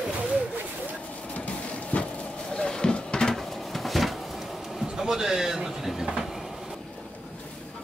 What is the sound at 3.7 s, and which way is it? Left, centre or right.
Cupboard open or close, centre.